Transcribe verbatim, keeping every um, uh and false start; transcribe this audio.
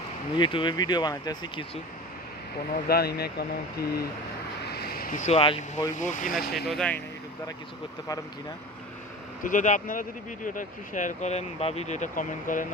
আমি ইউটিউবে ভিডিও বানাইতেছি, কিছু কোনো জানি না, কোনো কি কিছু আসব হইব কি না সেটাও জানি না, ইউটিউব দ্বারা কিছু করতে পারব কি না। তো যদি আপনারা যদি ভিডিওটা একটু শেয়ার করেন বা ভিডিওটা কমেন্ট করেন।